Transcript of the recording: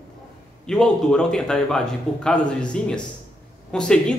E o autor, ao tentar evadir por casas vizinhas, conseguindo